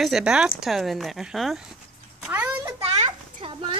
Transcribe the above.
There's a bathtub in there, huh? I want the bathtub.